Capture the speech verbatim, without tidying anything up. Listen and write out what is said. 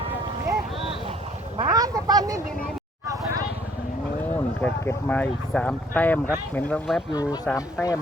มาแต่ป้านนี่ดี นู่นแกเก็บมาอีกสามแต้มครับ เห็นแวบๆอยู่สามแต้ม.